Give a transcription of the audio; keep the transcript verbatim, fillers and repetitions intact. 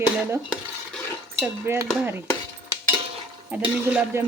केलेलं सगळ्यात भारी. आता मी गुलाबजाम.